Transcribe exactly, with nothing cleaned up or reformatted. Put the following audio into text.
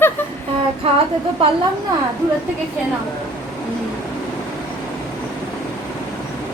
হ্যাঁ, খাওয়াতে তো পারলাম না, দূরের থেকে খেয়ে নাও। হুম।